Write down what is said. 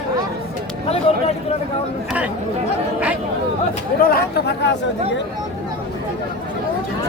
খালি গরুটা হাতটা ফাঁকা আছে ওইদিকে।